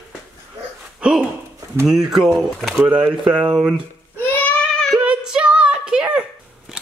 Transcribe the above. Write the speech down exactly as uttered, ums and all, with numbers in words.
Oh, Nico, look what I found. Yeah! Good job, here.